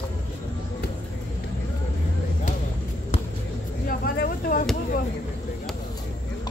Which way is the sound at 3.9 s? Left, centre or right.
Left.